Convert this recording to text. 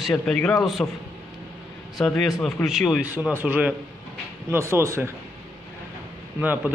65 градусов. Соответственно, включились у нас уже насосы на